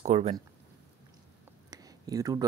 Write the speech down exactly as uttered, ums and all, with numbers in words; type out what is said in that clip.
করবেন। ইউটিউব।